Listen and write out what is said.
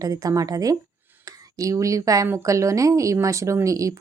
టమాటాది. ఈ ఉల్లిపాయ ముక్కల్లోనే ఈ మష్రూమ్ని ఈ.